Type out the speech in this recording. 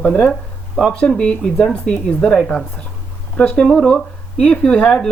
ಅಂದ್ರೆ option B, isn't she is the right answer. ಪ್ರಶ್ನೆ 3, if you had.